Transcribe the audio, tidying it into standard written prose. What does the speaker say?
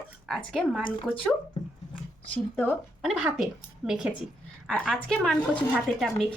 আজকে মানকচু সিদ্ধ মানে ভাতে মেখেছি। আর আজকে মানকচু ভাতেটা মেখে।